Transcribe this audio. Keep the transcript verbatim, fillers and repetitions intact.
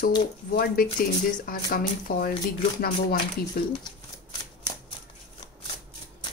So what big changes are coming for the group number one people?